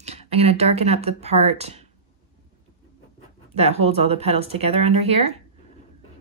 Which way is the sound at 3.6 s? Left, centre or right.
Centre.